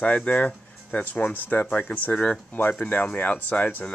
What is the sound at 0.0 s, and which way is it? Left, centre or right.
Speech, left.